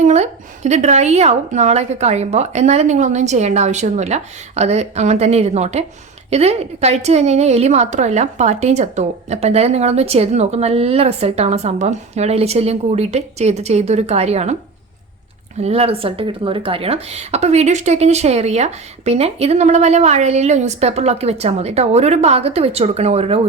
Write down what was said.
നിങ്ങൾ ഇത് ഡ്രൈ ആവും നാളെയൊക്കെ കഴിയുമ്പോൾ. എന്നാലും നിങ്ങളൊന്നും ചെയ്യേണ്ട ആവശ്യമൊന്നുമില്ല, അത് അങ്ങനെ തന്നെ ഇരുന്നോട്ടെ. ഇത് കഴിച്ചു കഴിഞ്ഞ് കഴിഞ്ഞാൽ എലി മാത്രമല്ല പാറ്റയും ചത്തുപോകും. അപ്പോൾ എന്തായാലും നിങ്ങളൊന്ന് ചെയ്ത് നോക്കും, നല്ല റിസൾട്ടാണ് സംഭവം. ഇവിടെ എലിശല്യം കൂടിയിട്ട് ചെയ്തൊരു കാര്യമാണ്, നല്ല റിസൾട്ട് കിട്ടുന്ന ഒരു കാര്യമാണ്. അപ്പോൾ വീഡിയോ ഇഷ്ടമായി കഴിഞ്ഞാൽ ഷെയർ ചെയ്യുക. പിന്നെ ഇത് നമ്മൾ വല്ല വാഴയിലോ ന്യൂസ് പേപ്പറിലൊക്കെ വെച്ചാൽ മതി കേട്ടോ. ഓരോരോ ഭാഗത്ത് വെച്ച് കൊടുക്കണം, ഓരോരോ.